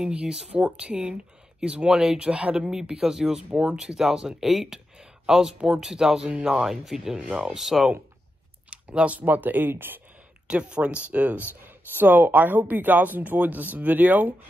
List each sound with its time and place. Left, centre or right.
0.0 s speech: right
0.9 s speech: right
1.9 s speech: centre
2.6 s speech: centre
3.4 s speech: right
3.7 s speech: centre
7.2 s speech: right
7.5 s speech: centre
8.6 s clicking: right
9.2 s speech: right
10.5 s speech: right
12.0 s speech: right